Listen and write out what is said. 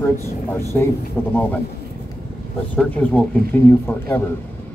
Secrets are safe for the moment, but searches will continue forever.